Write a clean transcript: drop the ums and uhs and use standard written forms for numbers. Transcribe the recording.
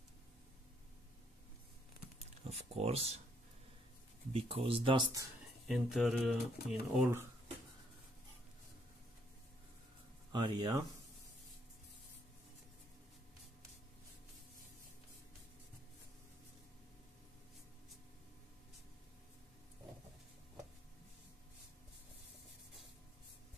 Of course, because dust enter in all area.